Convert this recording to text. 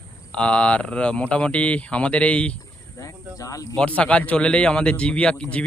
আর মোটামুটি আমাদের এই বর্ষাকাল চলেলেই আমাদের জীবিকা।